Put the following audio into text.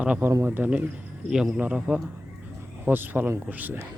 আরাফার ময়দানে ইয়ামুল আরাফা হজ পালন করছে।